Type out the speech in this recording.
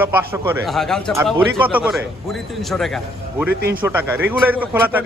500 করে। হ্যাঁ, আর বুড়ি কত করে? বুড়ি 300 টাকা। বুড়ি 300 টাকা। রেগুলার তো খোলা থাকে।